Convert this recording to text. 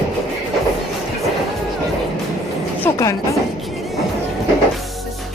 So ganteng.